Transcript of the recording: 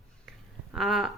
ఆ.